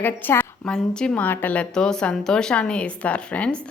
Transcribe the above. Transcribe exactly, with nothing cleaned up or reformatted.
మంచి మాటలతో సంతోషాన్ని ఇస్తారు ఫ్రెండ్స్.